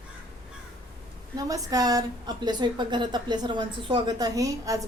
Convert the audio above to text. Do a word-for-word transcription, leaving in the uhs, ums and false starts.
नमस्कार, आपल्या स्वयंपाकघरात आपल्या सर्वांचं स्वागत आहे. आज.